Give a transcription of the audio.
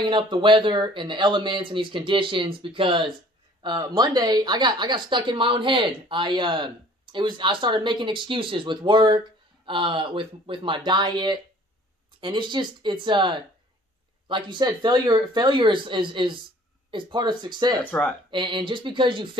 Up the weather and the elements and these conditions because Monday I got stuck in my own head. I started making excuses with work, with my diet, and it's like you said, failure is part of success. That's right. And just because you